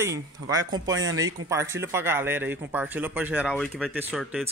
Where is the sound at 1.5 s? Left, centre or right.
Centre.